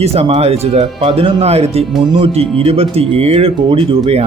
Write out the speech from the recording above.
സമാഹരിച്ചത് 11,327 കോടി രൂപയാണ്.